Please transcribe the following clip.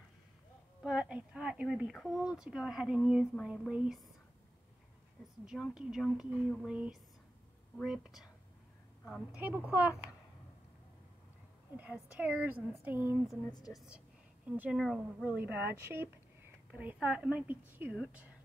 But I thought it would be cool to go ahead and use my lace, this junky, junky lace ripped tablecloth. It has tears and stains and it's just in general really bad shape, but I thought it might be cute.